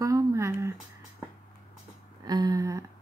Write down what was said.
ก็มา